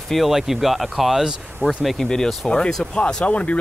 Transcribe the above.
Feel like you've got a cause worth making videos for. Okay, so pause. So I want to be